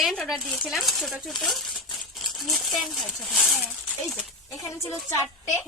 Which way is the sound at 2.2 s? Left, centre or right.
Centre.